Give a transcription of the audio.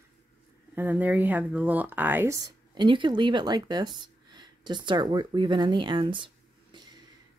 And then there you have the little eyes. And you could leave it like this. Just start weaving in the ends.